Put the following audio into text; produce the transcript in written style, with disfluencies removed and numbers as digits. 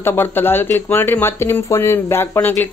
ಅಂತ ಬರ್ತಲ್ಲ, ಅಲ್ಲಿ ಕ್ಲಿಕ್ ಮಾಡ್ರಿ. ಮತ್ತೆ ನಿಮ್ಮ ಫೋನಿನ back button click.